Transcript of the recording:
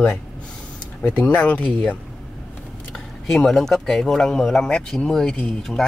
Về tính năng thì khi mà nâng cấp cái vô lăng M5 F90 thì chúng ta